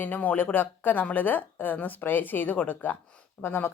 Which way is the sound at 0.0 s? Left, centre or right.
Left.